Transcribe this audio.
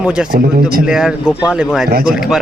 Player Gopal এবং goalkeeper.